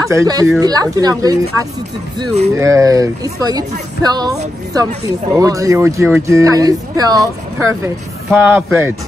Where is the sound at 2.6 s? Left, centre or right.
Centre.